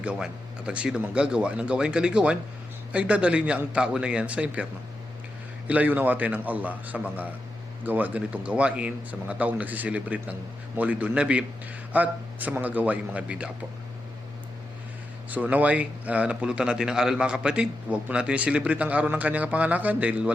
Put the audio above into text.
Kaligawan. At ang sino mang gagawa ng gawain kaligawan ay dadalhin niya ang tao na yan sa impyerno. Ilayo nawa tayo ng Allah sa mga ganitong gawain, sa mga taong nagsiselebrate ng Maulidun Nabi at sa mga gawain mga bid'a po. So naway, napulutan natin ng aral, mga kapatid. Huwag po natin celebrate ang araw ng kanyang panganakan dahil